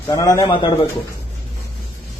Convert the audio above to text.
ಕನ್ನಡನೇ ಮಾತಾಡಬೇಕು.